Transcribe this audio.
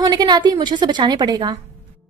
होने के नाते मुझे उसे बचाने पड़ेगा।